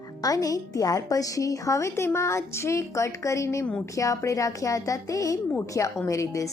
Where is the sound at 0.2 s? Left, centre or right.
Left.